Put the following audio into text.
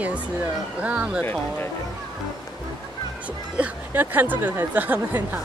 电视了，我看到他们的头了。要看这个才知道他们在哪。